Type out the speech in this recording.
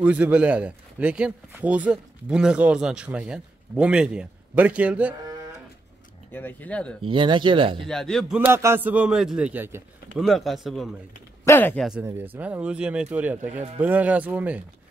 O'zi biladi. Lekin qo'zi bunaqa arzon chiqmagan, bo'lmaydi ham. Bir keldi, Yana keladi. Yana keladi. Keladi. Bunaqasi bo'lmaydi lekin aka. Bunaqasi bo'lmaydi. Barakasini bersin. Mana o'zi ham aytaveryapti aka, bunaqasi bo'lmaydi.